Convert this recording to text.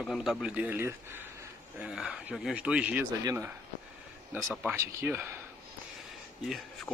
Jogando WD ali, joguei uns 2 dias ali nessa parte aqui, ó, e ficou.